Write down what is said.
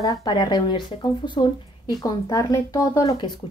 Para reunirse con Füsun y contarle todo lo que escuchó.